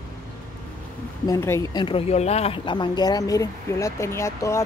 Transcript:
Me enrolló la manguera, miren, yo la tenía toda.